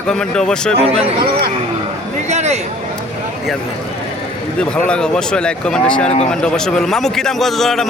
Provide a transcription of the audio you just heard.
কমেন্টে অবশ্যই বলবেন। যদি ভালো লাগে অবশ্যই like, comment, share, comment অবশ্যই বলবেন। মামু, কী দাম কত জোড়াটা?